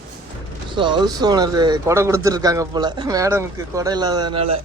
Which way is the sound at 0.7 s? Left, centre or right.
Centre.